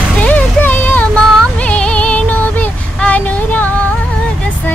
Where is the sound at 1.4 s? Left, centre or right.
Left.